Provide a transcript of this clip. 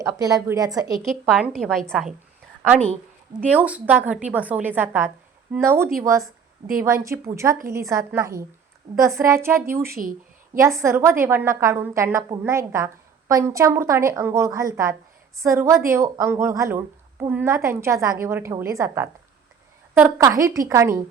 आपल्याला विड्याचं एक एक पान ठेवायचं आहे आणि देवसुद्धा घटी बसवले जातात. 9 दिवस देवांची पूजा केली जात नाही. दसऱ्याच्या दिवशी या सर्व देवांना काढून त्यांना पुन्हा एकदा पंचामृताने अंघोळ घालतात. सर्व देव अंघोळ घालून पुन्हा त्यांच्या जागेवर ठेवले जातात. तर काही ठिकाणी.